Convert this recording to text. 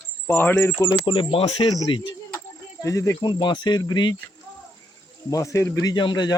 পাহাড়ের কোলে কোলে বাঁশের ব্রিজ। এই যে দেখুন বাঁশের ব্রিজ, বাঁশের ব্রিজ আমরা।